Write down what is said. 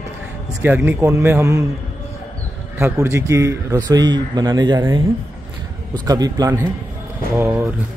इसके अग्निकोण में हम ठाकुर जी की रसोई बनाने जा रहे हैं, उसका भी प्लान है। और।